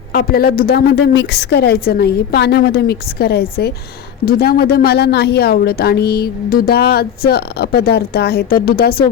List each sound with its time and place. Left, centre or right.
0.1 s a woman's voice: left